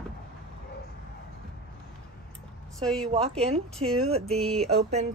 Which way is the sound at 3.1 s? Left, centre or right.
Centre.